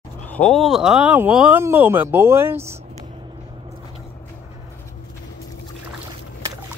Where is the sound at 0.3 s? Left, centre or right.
Centre.